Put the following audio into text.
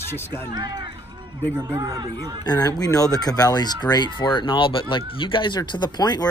It's just gotten bigger and bigger every year. And we know the Covelli's great for it and all, but like you guys are to the point where